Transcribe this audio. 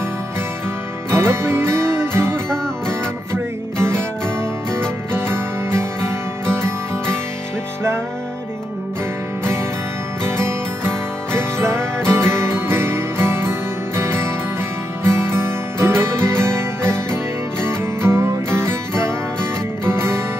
My love for you is overpowering, I'm afraid that I will disappear. Slip sliding away, slip sliding away. You know the nearer your destination, the more you slip sliding away.